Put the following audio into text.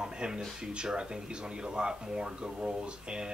Him in the future. I think he's going to get a lot more good roles. And